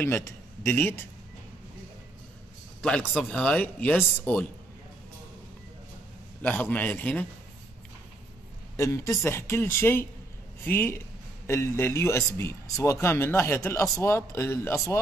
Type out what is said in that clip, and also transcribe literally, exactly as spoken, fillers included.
كلمة delete، تطلع لك الصفحة هاي yes all. لاحظ معي الحين امتسح كل شيء في ال USB، سواء كان من ناحية الأصوات الأصوات.